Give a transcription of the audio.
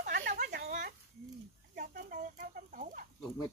Anh đâu có dầu à. Anh dầu trong đồ đâu trong tủ á.